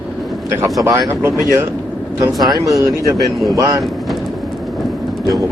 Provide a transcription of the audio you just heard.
แต่ขับสบายครับรถไม่เยอะ ทางซ้ายมือนี่จะเป็นหมู่บ้าน เดี๋ยวผม